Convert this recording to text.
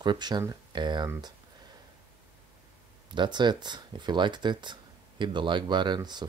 Description, and that's it. If you liked it, hit the like button,